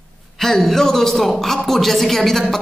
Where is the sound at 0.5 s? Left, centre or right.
Centre.